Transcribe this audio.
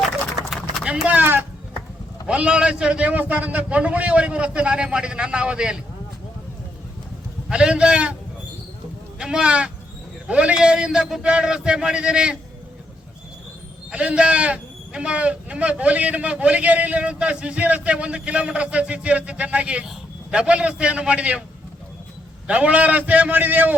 ನಿಮ್ಮ ಬಲ್ಲಾಳೇಶ್ವರ ದೇವಸ್ಥಾನದಿಂದ ಕೊಂಡಗುಳಿಯವರೆಗೂ ರಸ್ತೆ ನಾನೇ ಮಾಡಿದೆ ನನ್ನ ಅವಧಿಯಲ್ಲಿ. ಅಲ್ಲಿಂದ ನಿಮ್ಮ ಗೋಲಿಗೇರಿಯಿಂದ ಗುಬ್ಬ್ಯಾಡ ರಸ್ತೆ ಮಾಡಿದ್ದೀನಿ. ಅಲ್ಲಿಂದ ನಿಮ್ಮ ಗೋಲಿಗೇರಿಯಲ್ಲಿರುವಂತಹ ಸಿಸಿ ರಸ್ತೆ 1 ಕಿಲೋಮೀಟರ್ ರಸ್ತೆ ಸಿಸಿ ರಸ್ತೆ ಚೆನ್ನಾಗಿ ಡಬಲ್ ರಸ್ತೆಯನ್ನು ಮಾಡಿದೆವು, ಡಬಲ್ ರಸ್ತೆ ಮಾಡಿದೆವು.